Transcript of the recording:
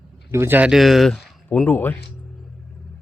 Dia macam ada pondok eh.